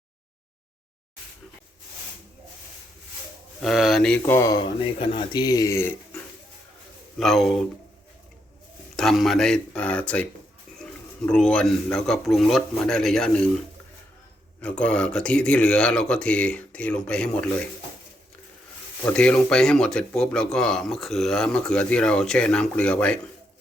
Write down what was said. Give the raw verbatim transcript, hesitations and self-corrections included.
เอ่อนี้ก็ในขณะที่ เรา ทำมาได้ใส่ รวนแล้วก็ปรุงรสมาได้ระยะหนึ่ง แล้วก็กะทิที่เหลือเราก็เทเทลงไปให้หมดเลย พอเทลงไปให้หมดเสร็จปุ๊บเราก็มะเขือมะเขือที่เราแช่น้ำเกลือไว้